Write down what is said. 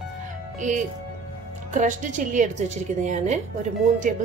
ഈ crushed chilli എടുത്ത് വെച്ചിരിക്കുന്നത് ഞാൻ ഒരു 3 ടേബിൾ.